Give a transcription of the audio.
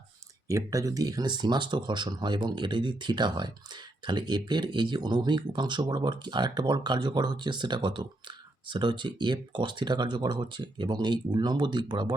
এফটা যদি এখানে সীমাস্থ ঘর্ষণ হয় এবং এটা যদি থিটা হয়, তাহলে এফের এই যে অনুভূমিক উপাংশ বরাবর কি আর একটা বল কার্যকর হচ্ছে, সেটা কত? সেটা হচ্ছে F cos theta কার্যকর হচ্ছে এবং এই উল্লম্ব দিক বরাবর।